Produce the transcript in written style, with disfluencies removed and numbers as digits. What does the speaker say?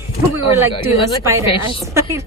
We were like, dude, a spider, a spider.